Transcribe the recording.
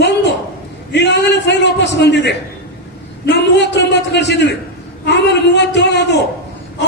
ಒಂದು ಈಗಾಗಲೇ ಫೈಲ್ ವಾಪಸ್ ಬಂದಿದೆ. ನಾವು 39 ಕಳಿಸಿದ್ವಿ, ಆಮೇಲೆ 37 ಅದು.